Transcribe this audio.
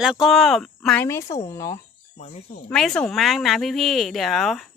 แล้วก็ไม้ไม่สูงเนาะ ไม้ไม่สูง ไม่สูงมากนะพี่ๆ เดี๋ยว